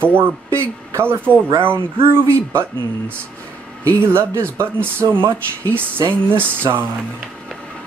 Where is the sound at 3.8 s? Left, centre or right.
Right.